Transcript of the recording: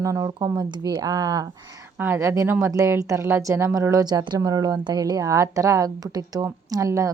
ನೋಡ್ಕೊಂಬಂದ್ವಿ. ಅದೇನೋ ಮೊದಲೇ ಹೇಳ್ತಾರಲ್ಲ, ಜನ ಮರಳು ಜಾತ್ರೆ ಮರಳು ಅಂತ ಹೇಳಿ, ಆ ಥರ ಆಗ್ಬಿಟ್ಟಿತ್ತು ಅಲ್ಲ.